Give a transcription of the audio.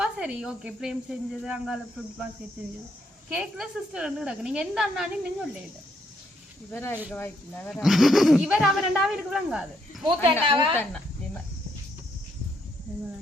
சரி, okay. Frame செஞ்சது, அங்கால ஃப்ரூட் பாஸ்கெட் செஞ்சது, கேக்ல சிஸ்டர் வந்து கிடக்கு. நீங்க எந்த அண்ணான்னு இன்னும் சொல்ல இல்லை. இவரா இருக்க வாய்ப்பு இல்லை. இவரா? இவர் அவர் ரெண்டாவது இருக்கு விளங்காது. மூத்த அண்ணாவா? மூத்த அண்ணா விமல்.